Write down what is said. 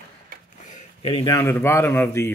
Getting down to the bottom of the